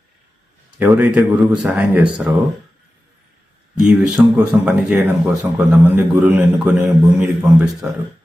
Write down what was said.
ఎవరైతే గురువుకు సహాయం చేస్తారో, ఈ విశ్వం కోసం పనిచేయడం కోసం కొంతమంది గురువులను ఎన్నుకొని భూమి మీదకి పంపిస్తారు.